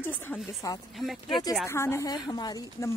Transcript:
राजस्थान के साथ। राजस्थान है हमारी नंबर।